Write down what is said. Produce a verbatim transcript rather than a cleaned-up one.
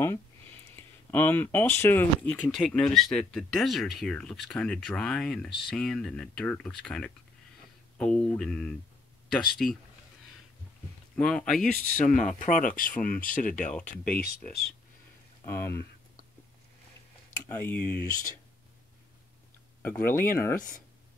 Um, also, you can take notice that the desert here looks kind of dry, and the sand and the dirt looks kind of old and dusty. Well, I used some uh, products from Citadel to base this. Um, I used Agrellan Earth.